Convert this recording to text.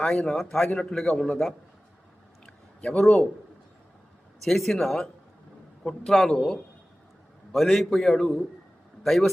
ఆయన తాగినట్లుగా ఉన్నదా? ఎవరో చేసిన కుట్రలో బలైపోయాడు దైవ.